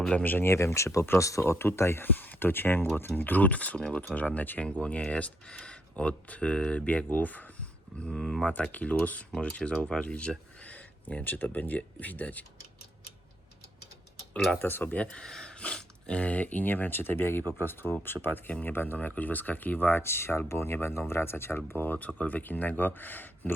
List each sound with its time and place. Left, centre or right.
0.1 s speech: left
0.4 s speech: left
2.1 s speech: left; by 4.0 s centre
4.0 s speech: left
8.1 s speech: centre
8.7 s speech: left
11.1 s speech: left
14.3 s speech: centre
14.6 s speech: left
14.9 s speech: centre; by 23.6 s left